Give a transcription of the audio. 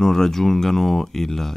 Non raggiungano il